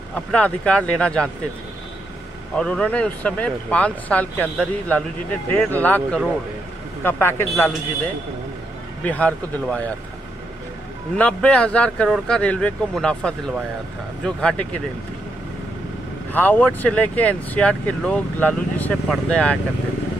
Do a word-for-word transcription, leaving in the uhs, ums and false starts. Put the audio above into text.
अपना अधिकार लेना जानते थे और उन्होंने उस समय पाँच साल के अंदर ही लालू जी ने डेढ़ लाख करोड़ का पैकेज लालू जी ने बिहार को दिलवाया था। नब्बे हजार करोड़ का रेलवे को मुनाफा दिलवाया था, जो घाटे की रेल थी। हार्वर्ड से लेके N C E R T के लोग लालू जी से पढ़ने आया करते थे।